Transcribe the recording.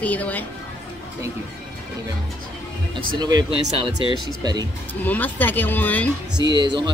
Either way. Thank you. Thank you very much. I'm sitting over here playing solitaire. She's petty. I'm on my second one. She is on her.